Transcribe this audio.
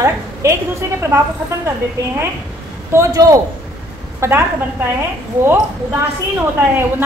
एक दूसरे के प्रभाव को खत्म कर देते हैं तो जो पदार्थ बनता है वो उदासीन होता है। वो।